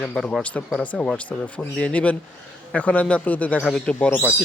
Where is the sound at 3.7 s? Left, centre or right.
Left.